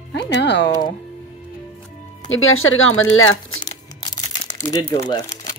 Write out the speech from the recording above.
I know. Maybe I should have gone with left. You did go left.